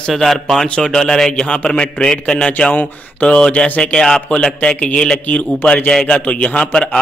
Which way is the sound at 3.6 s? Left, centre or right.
Left.